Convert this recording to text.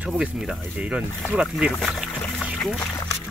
쳐보겠습니다. 이제 이런 수술 같은데 이렇게 치고.